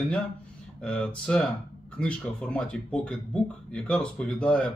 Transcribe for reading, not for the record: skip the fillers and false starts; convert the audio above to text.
Це книжка у форматі Pocketbook, яка розповідає.